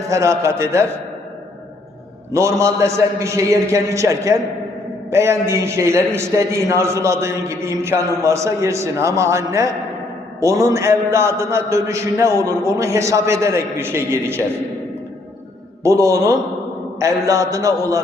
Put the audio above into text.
Feragat eder. Normalde sen bir şey yerken içerken beğendiğin şeyleri istediğin, arzuladığın gibi imkanın varsa yersin. Ama anne onun evladına dönüşü ne olur onu hesap ederek bir şey yer içer. Bu da onun evladına olan